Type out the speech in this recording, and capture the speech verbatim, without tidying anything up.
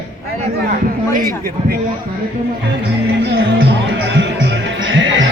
आणि या ठिकाणी आपल्या या कार्यक्रमात.